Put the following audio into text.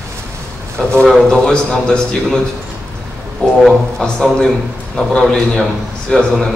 Которое удалось нам достигнуть по основным направлениям, связанным.